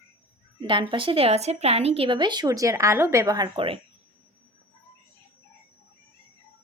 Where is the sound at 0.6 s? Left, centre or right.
Centre.